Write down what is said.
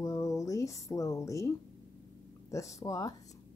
Slowly, slowly, the sloth.